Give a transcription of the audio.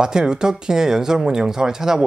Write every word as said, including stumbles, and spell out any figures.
마틴 루터킹의 연설문 영상을 찾아보.